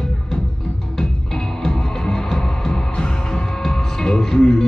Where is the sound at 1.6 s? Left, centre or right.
Centre.